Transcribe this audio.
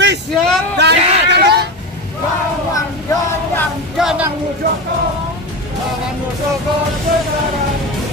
Siap. Lawan Ganyang, Ganyang Moeldoko. Lawan Moeldoko sekarang.